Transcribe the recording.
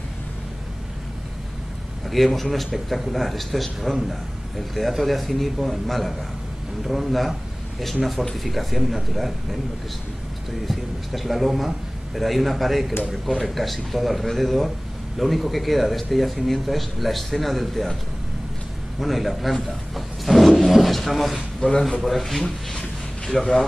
Aquí vemos uno espectacular. Esto es Ronda, el Teatro de Acinipo en Málaga. En Ronda es una fortificación natural. ¿Ven lo que estoy diciendo? Esta es la loma, pero hay una pared que lo recorre casi todo alrededor. Lo único que queda de este yacimiento es la escena del teatro. Bueno, y la planta. Estamos volando por aquí y lo que vamos